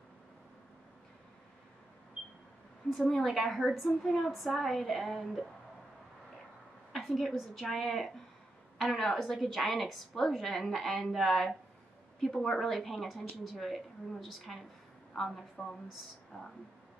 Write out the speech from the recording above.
And suddenly, like, I heard something outside, and I think it was a giant, I don't know, it was like a giant explosion, and people weren't really paying attention to it. Everyone was just kind of on their phones.